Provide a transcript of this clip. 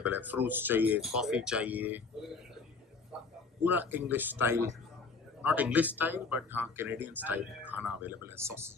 Fruits चाहिए, coffee चाहिए, पूरा English style, not English style but हाँ कैनेडियन स्टाइल खाना अवेलेबल है। सॉसेज।